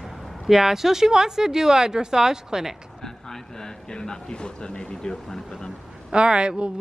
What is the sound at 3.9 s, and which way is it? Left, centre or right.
Speech, centre.